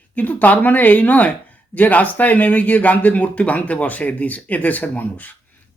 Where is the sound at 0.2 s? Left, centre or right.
Left.